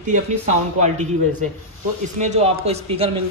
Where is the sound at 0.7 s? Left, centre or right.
Right.